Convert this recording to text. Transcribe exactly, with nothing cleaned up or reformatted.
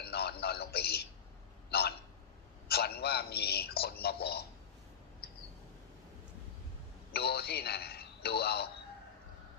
นอนนอนลงไปอีก นอน ฝันว่ามีคนมาบอก ดูเอาที่น่ะ ดูเอา